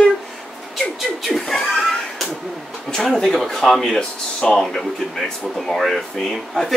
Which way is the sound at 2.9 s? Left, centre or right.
Centre.